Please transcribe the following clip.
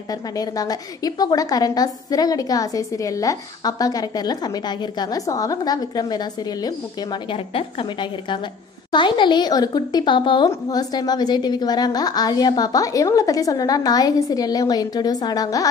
பண்ணியிருந்தாங்க. இப்போ கூட கரண்டாக சிறகடிக்க ஆசை சீரியலில் அப்பா கேரக்டரில் கமிட் ஆகியிருக்காங்க. ஸோ அவங்க தான் விக்ரம் வேதா சீரியல்லையும் முக்கியமான கேரக்டர் கமிட் ஆகியிருக்காங்க. ஃபைனலி ஒரு குட்டி பாப்பாவும் ஃபர்ஸ்ட் டைமாக விஜய் டிவிக்கு வராங்க, ஆலியா பாப்பா. இவங்களை பற்றி சொல்லணும்னா நாயகி சீரியல்ல இவங்க இன்ட்ரடியூஸ் ஆனாங்க.